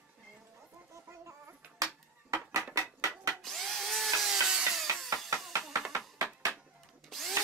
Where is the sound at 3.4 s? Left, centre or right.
Centre.